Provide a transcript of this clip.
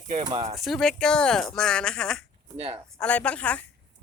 เกอร์มา ซื้อเบเกอร์มานะคะ เนี่ย อะไรบ้างคะ?